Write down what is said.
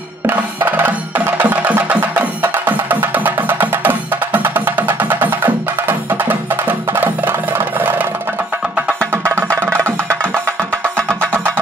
(no speech)